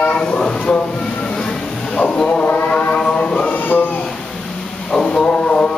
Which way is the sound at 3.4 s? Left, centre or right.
Left.